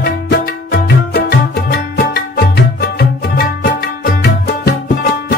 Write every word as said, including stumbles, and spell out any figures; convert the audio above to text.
(no speech)